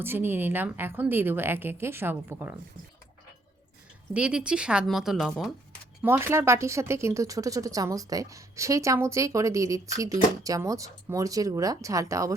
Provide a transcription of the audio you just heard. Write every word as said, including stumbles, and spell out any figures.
মুছে নিয়ে নিলাম। এখন দিয়ে দেবো একে একে সব উপকরণ। দিয়ে দিচ্ছি স্বাদ মতো লবণ। মশলার বাটির সাথে কিন্তু ছোট ছোট চামচ দেয়, সেই চামচেই করে দিয়ে দিচ্ছি দুই চামচ মরিচের গুঁড়া। ঝালটা অবশ্যই।